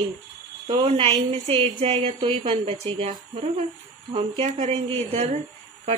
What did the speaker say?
तो 9 में से 8 जाएगा तो ही 1 बचेगा, बरोबर। तो हम क्या करेंगे, इधर।